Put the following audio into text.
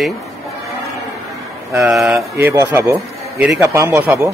বসাবো, এরিকা পাম বসাবো।